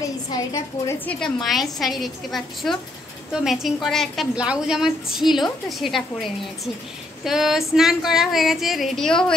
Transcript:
এই শাড়িটা পরেছি, এটা মায়ের শাড়ি দেখতে পাচ্ছ। তো ম্যাচিং করা একটা ব্লাউজ আমার ছিল, তো সেটা পরে নিয়েছি। তো স্নান করা হয়ে গেছে, রেডিও হয়ে।